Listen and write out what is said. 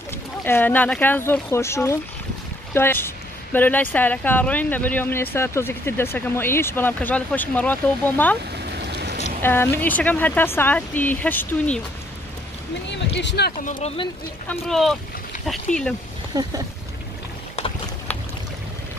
نانەکان زۆر خۆش و دوای بەرەو لای سارەکە ڕۆین. لەبەریەوە من ئێستا تۆزێکی تر دەسەکەمەوە ئیش، بەڵام کەژاڵی خۆشم مەڕاتەوە بۆ ماڵ. من ئیشەکەم هەتا سەعاتی 8:30. من ئیش ناکەم ئەمڕۆ، من ئەمڕۆ تەحتیلم.